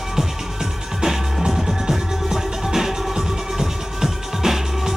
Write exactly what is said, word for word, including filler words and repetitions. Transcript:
(no speech)